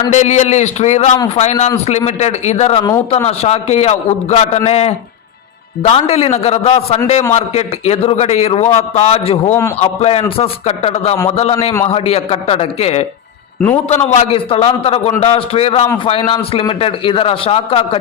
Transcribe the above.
ದಾಂಡೇಲಿಯಲ್ಲಿ Shriram finance limited ಇದರ ನೂತನ ಶಾಖೆಯ ಉದ್ಘಾಟನೆ. ದಾಂಡೇಲಿ ನಗರದ ಸಂಡೇ ಮಾರ್ಕೆಟ್ ಎದುರುಗಡೆ ಇರುವ ತಾಜ್ ಹೋಮ್ ಅಪ್ಲಯನ್ಸಸ್ ಕಟ್ಟಡದ ಮೊದಲನೇ ಮಹಡಿಯ ಕಟ್ಟಡಕ್ಕೆ ನೂತನವಾಗಿ ಸ್ಥಳಾಂತರಗೊಂಡ ಶ್ರೀರಾಮ್ ಫೈನಾನ್ಸ್ ಲಿಮಿಟೆಡ್ ಇದರ ಶಾಖಾ.